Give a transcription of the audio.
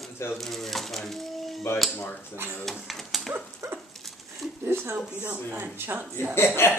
Something tells me we're going to find bite marks in those. Just hope you don't find chunks of them.